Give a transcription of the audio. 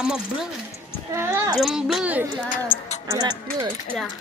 I'm a blood. Them blood. I'm not blood. Yeah.